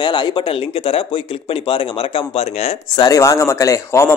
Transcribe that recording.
மேல ஐ button link தர போய் கிளிக் பண்ணி பாருங்க, மறக்காம பாருங்க. சரி வாங்க மக்களே, ஹோமம்.